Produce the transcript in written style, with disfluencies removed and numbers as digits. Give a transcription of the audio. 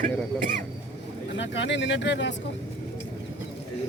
అన్న కానీ నిన్నటి రేట్ రాసుకో.